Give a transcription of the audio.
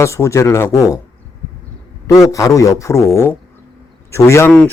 소재를 하고 또 바로 옆으로 조양.